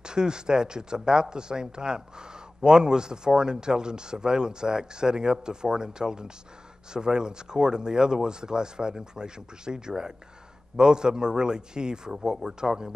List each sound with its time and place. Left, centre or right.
0.0 s speech: right